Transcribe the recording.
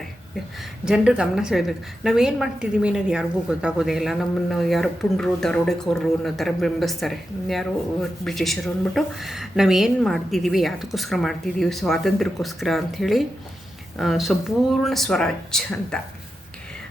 ಜನರ ಗಮನ ಸೆಳಿಬೇಕು. ನಾವೇನು ಮಾಡ್ತಿದ್ದೀವಿ ಅನ್ನೋದು ಯಾರಿಗೂ ಗೊತ್ತಾಗೋದೇ ಇಲ್ಲ. ನಮ್ಮನ್ನು ಯಾರೋ ಪುಂಡ್ರು, ದರೋಡೆಕೋರರು ಅನ್ನೋ ಥರ ಬಿಂಬಿಸ್ತಾರೆ ಯಾರೋ ಬ್ರಿಟಿಷರು ಅಂದ್ಬಿಟ್ಟು. ನಾವೇನು ಮಾಡ್ತಿದ್ದೀವಿ, ಯಾತಕ್ಕೋಸ್ಕರ ಮಾಡ್ತಿದ್ದೀವಿ, ಸ್ವಾತಂತ್ರ್ಯಕ್ಕೋಸ್ಕರ ಅಂಥೇಳಿ, ಸಂಪೂರ್ಣ ಸ್ವರಾಜ್ ಅಂತ.